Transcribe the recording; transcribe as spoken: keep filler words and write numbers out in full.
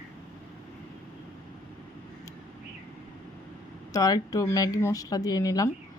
তো আর একটু ম্যাগি মশলা দিয়ে নিলাম।